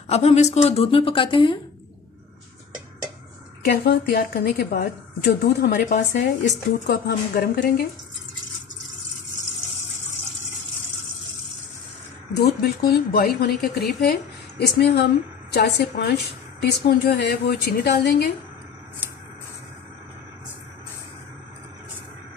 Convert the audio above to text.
अब हम इसको दूध में पकाते हैं। कहवा तैयार करने के बाद जो दूध हमारे पास है, इस दूध को अब हम गर्म करेंगे। दूध बिल्कुल बॉईल होने के करीब है। इसमें हम 4 से 5 टीस्पून जो है वो चीनी डाल देंगे।